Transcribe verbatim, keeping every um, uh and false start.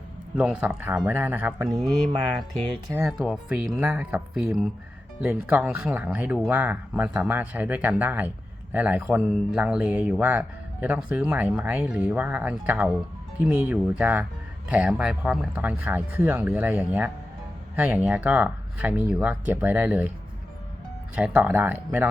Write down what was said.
ลงสอบถามไว้ได้นะครับ วันนี้มา test แค่ตัวฟิล์มหน้ากับฟิล์มเลนส์กล้องข้างหลังให้ดูว่ามันสามารถใช้ด้วยกันได้ หลายๆ คนลังเลอยู่ว่าจะต้องซื้อใหม่ไหมหรือว่าอันเก่าที่มีอยู่จะแถมไปพร้อมกับตอนขายเครื่องหรืออะไรอย่างเงี้ย ถ้าอย่างเงี้ยก็ใครมีอยู่ก็เก็บไว้ได้เลย ใช้ต่อได้ไม่ต้อง